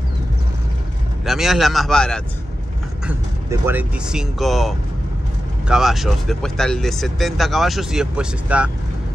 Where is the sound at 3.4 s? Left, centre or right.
Centre.